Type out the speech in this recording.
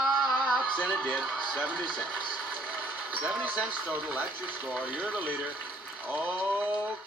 And it did. 70 cents. 70 cents total. That's your score. You're the leader.